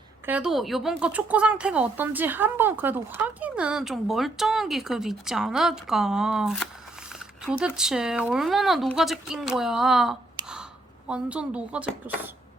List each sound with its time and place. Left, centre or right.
0.3 s speech: centre
10.4 s a sound: centre
11.1 s speech: centre